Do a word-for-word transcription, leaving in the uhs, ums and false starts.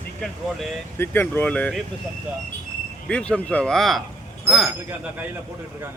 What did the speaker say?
Chicken roll. Chicken roll. Beef samosa. Beef சம்சாவா? ஆ. போட்டுட்டு அந்த கையில போட்டுட்டு இருக்காங்க.